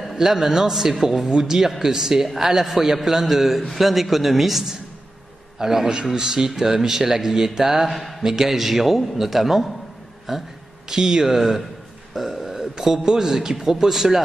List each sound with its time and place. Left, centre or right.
0.0 s speech: centre
7.9 s a man's voice: centre
8.2 s speech: centre
12.1 s burping: centre
12.8 s speech: centre
13.8 s speech: centre